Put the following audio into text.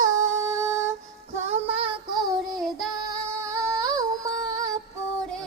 ক্ষমা করে দাও, মাফ করে।